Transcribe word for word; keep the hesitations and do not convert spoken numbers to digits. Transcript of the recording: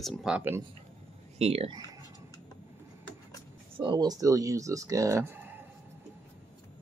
Some popping here. So we'll still use this guy.